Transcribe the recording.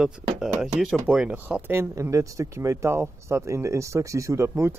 Hier zo boor je een gat in. In dit stukje metaal staat in de instructies hoe dat moet.